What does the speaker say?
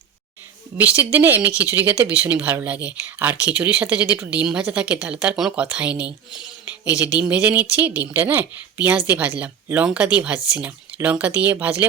বৃষ্টির দিনে এমনি খিচুড়ি খেতে ভীষণই ভালো লাগে, আর খিচুড়ির সাথে যদি একটু ডিম ভাজা থাকে তাহলে তার কোনো কথাই নেই। এই যে ডিম ভেজে নিচ্ছি, ডিমটা না পেঁয়াজ দিয়ে ভাজলাম, লঙ্কা দিয়ে ভাজছি না। লঙ্কা দিয়ে ভাজলে।